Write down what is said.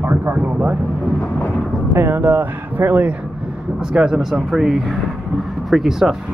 Art car going by. And apparently this guy's into some pretty freaky stuff.